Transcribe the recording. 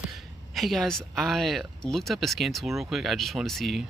Hey guys, I looked up a scan tool real quick. I just want to see